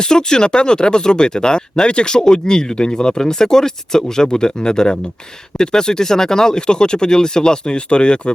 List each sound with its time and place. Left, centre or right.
0.0 s speech: left